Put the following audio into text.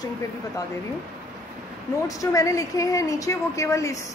पे भी बता दे रही हूँ। नोट्स जो मैंने लिखे हैं नीचे वो केवल इस